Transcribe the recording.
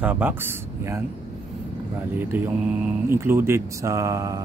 Sa box. Yan. Bali, ito yung included sa